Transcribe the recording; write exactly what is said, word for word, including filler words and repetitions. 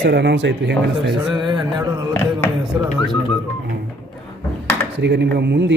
Sir, announce ಆಯಿತು, ಹೆಂಗೆ ಅನಿಸ್ತಾ ಇದೆ? ಸಡನ್ ಹನ್ನೆರಡು ನಲವತ್ತೈದು ನಮ್ಮ ಹೆಸರು ಅನೌನ್ಸ್ ಮಾಡಿದರು. ಹಾಂ ಸರ್, ಈಗ ನಿಮ್ಗೆ ಮುಂದೆ.